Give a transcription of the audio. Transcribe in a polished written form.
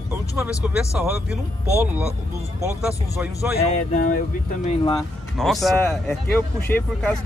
A última vez que eu vi essa roda, eu vi num polo lá, dos polos da Sul, zoinho, zoião. É, não, eu vi também lá. Nossa. Essa, é que eu puxei por causa.